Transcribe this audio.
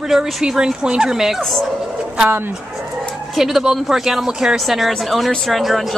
Labrador Retriever and Pointer mix. Came to the Baldwin Park Animal Care Center as an owner surrender on